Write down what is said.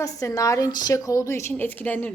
Narin çiçek olduğu için etkilenir.